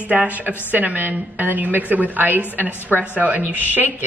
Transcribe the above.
Dash of cinnamon, and then you mix it with ice and espresso and you shake